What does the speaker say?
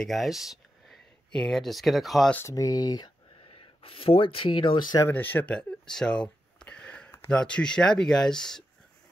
Guys, and it's going to cost me $14.07 to ship it. So not too shabby, guys.